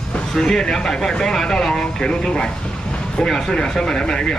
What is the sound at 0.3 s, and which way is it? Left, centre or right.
Speech, centre.